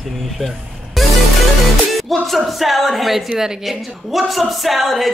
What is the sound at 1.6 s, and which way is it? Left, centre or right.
Speech, centre.